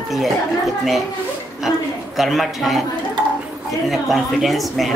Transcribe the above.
है कि कितने आप कर्मठ हैं, कितने कॉन्फिडेंस में हैं।